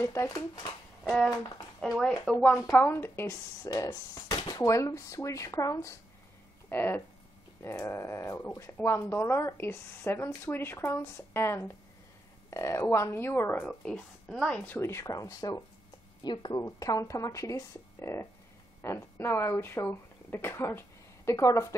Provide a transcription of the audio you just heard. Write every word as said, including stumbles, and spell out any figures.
It, I think. Um, anyway, one pound is uh, twelve Swedish crowns. Uh, uh, one dollar is seven Swedish crowns, and uh, one euro is nine Swedish crowns. So you could count how much it is. Uh, and now I will show the card, the card of the.